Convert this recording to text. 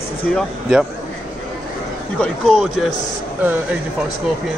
Is here. Yep. You've got your gorgeous Asian forest scorpions.